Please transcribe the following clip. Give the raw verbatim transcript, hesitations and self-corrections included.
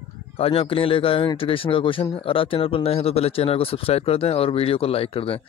आज मैं आपके लिए लेकर आया हूँ इंटीग्रेशन का क्वेश्चन। और आप चैनल पर नए हैं तो पहले चैनल को सब्सक्राइब कर दें और वीडियो को लाइक कर दें।